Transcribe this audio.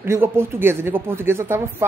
Língua portuguesa. Língua portuguesa estava